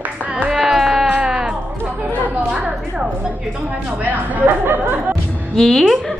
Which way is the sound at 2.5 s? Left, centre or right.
Centre.